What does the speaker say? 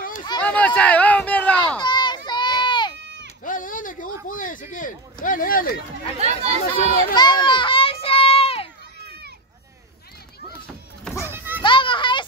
¡Vamos, ese! ¡Vamos, mierda! Dale, dale, que vos podés, Ezequiel. Dale, dale. ¡Vamos, ese! ¡Vamos, ese!